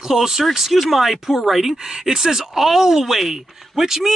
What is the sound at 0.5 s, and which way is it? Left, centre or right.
A woman's voice, centre.